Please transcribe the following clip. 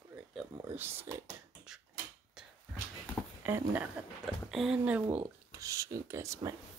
Where I get more sidetracked. And at the end, I will show you guys my